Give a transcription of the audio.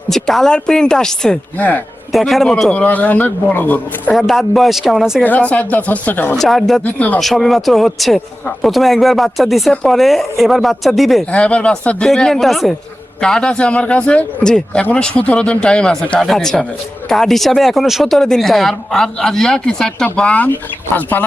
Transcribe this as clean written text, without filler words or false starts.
যে colour print আসছে। হ্যাঁ, অনেক বড় দেখার মতো। গরু, আর অনেক বড় গরু। কাকা, দাঁত বয়স কেমন আছে কাকা? এরা চার দাঁত হচ্ছে কেমন? চার দাঁত। দ্বিতীয় বাচ্চা। সবে মাত্র হচ্ছে। প্রথমে একবার বাচ্চা দিছে, পরে এবার বাচ্চা দিবে। হ্যাঁ, এবার বাচ্চা দিবে। এখনো। প্রেগনেন্ট আছে। কার্ড আছে আমার কাছে। জি। এখনো 17 দিন টাইম আছে কার্ডের হিসাবে। কার্ড হিসাবে এখনো 17 দিন টাইম। আর আর আর ইয়া কি চারটা বান আর পালা।